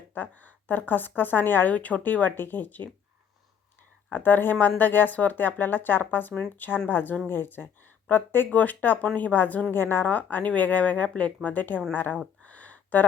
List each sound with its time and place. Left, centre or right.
0.1 s speech: left
4.1 s speech: left
12.4 s a sound: left